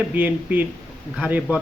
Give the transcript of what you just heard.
বিএনপির ঘাড়ে।